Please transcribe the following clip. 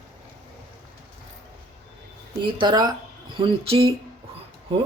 ಈ ಥರ ಹುಂಚಿ.